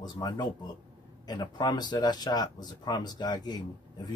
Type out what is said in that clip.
Was my notebook. And the promise that I shot was the promise God gave me. If you